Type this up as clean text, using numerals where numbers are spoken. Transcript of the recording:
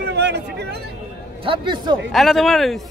2600। এটা তোমার।